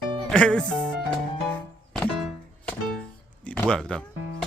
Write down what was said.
S. 뭐야, 그다음.